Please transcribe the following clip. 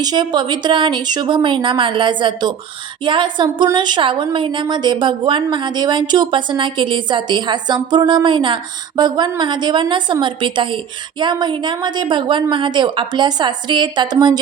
अतिशय पवित्र आणि शुभ महिना मानला जातो. या संपूर्ण श्रावण महिन्यामध्ये भगवान महादेवांची उपासना केली जाते. हा संपूर्ण महिना भगवान महादेवांना समर्पित आहे. या महिन्यामध्ये भगवान महादेव आपल्या सासरी येतात, म्हणजे.